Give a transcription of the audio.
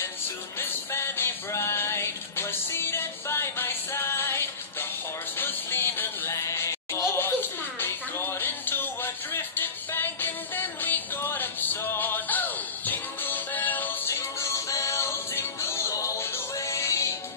And soon Miss Fanny Bright was seated by my side. The horse was lean and lank. Merry Christmas. We got into a drifted bank and then we got upsot. Jingle bells, jingle bells, jingle all the way.